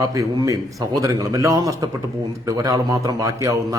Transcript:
വാപ്പയും ഉമ്മയും സഹോദരങ്ങളും എല്ലാം നഷ്ടപ്പെട്ടു പോകുന്നിട്ട് ഒരാൾ മാത്രം ബാക്കിയാവുന്ന.